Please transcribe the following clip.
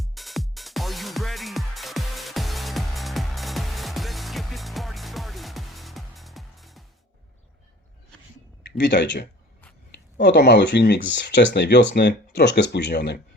Are you ready? Let's get this party started. Witajcie. Oto mały filmik z wczesnej wiosny, troszkę spóźniony.